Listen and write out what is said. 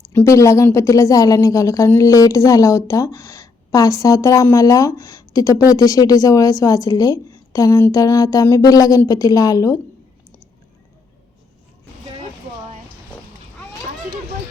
बिर्ला गणपतीला जायला निघालो, कारण लेट झाला होता. 5-6 तर आम्हाला तिथं प्रतिशेटीजवळच वाजले. त्यानंतर आता आम्ही बिर्ला गणपतीला आलो.